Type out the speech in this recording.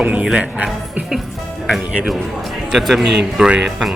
ตรงนี้แหละนะ อันนี้ให้ดู ก็จะมี bread.